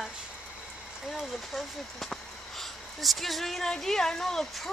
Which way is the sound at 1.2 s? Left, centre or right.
Centre.